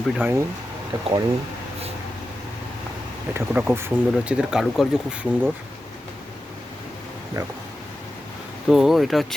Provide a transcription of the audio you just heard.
Complete হয়নি, এটা করেনি। এই ঠাকুরটা খুব সুন্দর হচ্ছে, এদের কারুকার্য খুব সুন্দর। দেখো তো এটা হচ্ছে।